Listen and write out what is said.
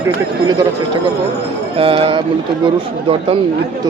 ভিডিওতে তুলে ধরার চেষ্টা করব। মূলত গরুর দরদাম নিত্য।